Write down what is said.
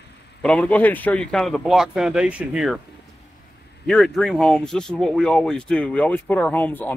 But I'm going to go ahead and show you kind of the block foundation here. Here at Dream Homes, this is what we always do. We always put our homes on